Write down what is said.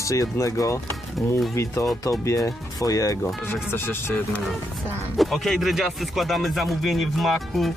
Jeszcze jednego, mówi to tobie twojego. Że chcesz jeszcze jednego. Okej, dredziasty, składamy zamówienie w Maku.